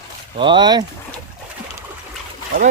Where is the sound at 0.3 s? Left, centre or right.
Centre.